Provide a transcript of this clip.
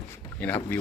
นี่นะครับวิว